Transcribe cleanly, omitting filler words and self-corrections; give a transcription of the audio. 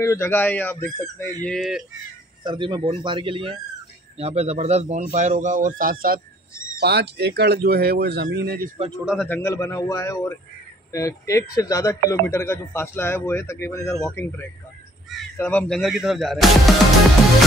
जो जगह है ये आप देख सकते हैं, ये सर्दियों में बोन फायर के लिए है। यहाँ पे ज़बरदस्त बोन फायर होगा और साथ साथ 5 एकड़ जो है वो ज़मीन है जिस पर छोटा सा जंगल बना हुआ है और एक से ज़्यादा किलोमीटर का जो फासला है वो है तकरीबन इधर वॉकिंग ट्रैक का। सर अब हम जंगल की तरफ जा रहे हैं।